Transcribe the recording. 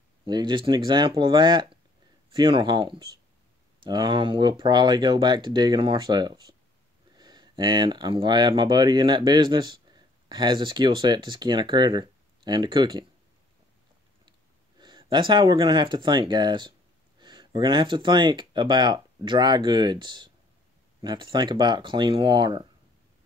Just an example of that, funeral homes. We'll probably go back to digging them ourselves. And I'm glad my buddy in that business has a skill set to skin a critter and to cook him. That's how we're going to have to think, guys. We're going to have to think about dry goods. We're going to have to think about clean water.